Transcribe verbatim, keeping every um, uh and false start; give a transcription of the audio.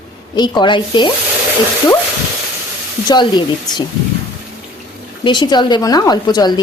এই কড়াইতে একটু জল দিয়ে দিচ্ছি, বেশি জল দেবো না, অল্প জল দিয়ে।